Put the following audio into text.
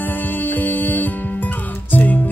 Take